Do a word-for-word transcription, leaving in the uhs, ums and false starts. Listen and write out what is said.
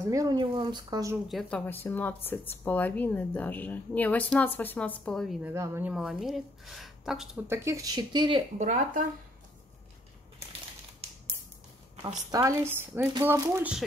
Размер у него, я вам скажу, где-то восемнадцать с половиной даже. Не, восемнадцать, восемнадцать с половиной, да, но не маломерит. Так что вот таких четыре брата остались. Но их было больше.